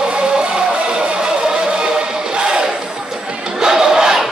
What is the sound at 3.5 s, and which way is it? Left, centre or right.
Crowd, centre.